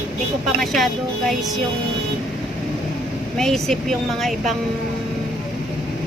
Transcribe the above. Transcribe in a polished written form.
Hindi ko pa masyado guys yung maisip yung mga ibang.